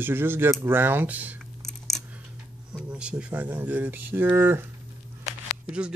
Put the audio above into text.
You just get ground. Let me see if I can get it here. You just